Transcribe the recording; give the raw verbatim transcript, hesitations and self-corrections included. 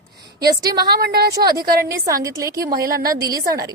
ST महामंडळाच्या अधिकाऱ्यांनी सांगितले की महिलांना दिली जाणारी.